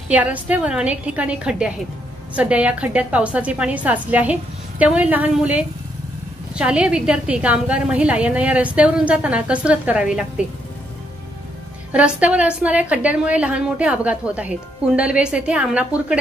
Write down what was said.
या रस्त्यावर अनेक ठिकाणी खड्डे आहेत. सध्या या खड्ड्यात पावसाचे पाणी साचले आहे. त्यामुळे लहान मुले, शालेय विद्यार्थी, कामगार, महिला यांना या रस्त्यावरून जाताना कसरत करावी लागते. रस्त्यावर असणाऱ्या खड्ड्यांमुळे लहान मोठे अपघात होत आहेत. कुंडलवेस येथे आमणापूरकडे.